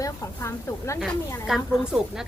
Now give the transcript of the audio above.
ของความสุขนั่นก็มีอะไร การปรุงสุกนะ